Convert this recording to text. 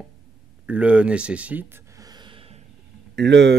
le nécessite. Le